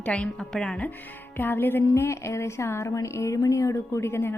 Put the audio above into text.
Time അപ്പോഴാണ്. രാവിലെ തന്നെ ഏകദേശം 6 മണി 7 മണിയോട് കൂടി ഞങ്ങൾ.